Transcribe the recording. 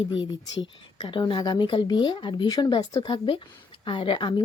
দিয়ে দিচ্ছি, কারণ আগামীকাল বিয়ে আর ভীষণ ব্যস্ত থাকবে। আর আমি।